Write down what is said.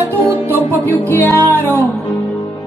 Tutto un po' più chiaro.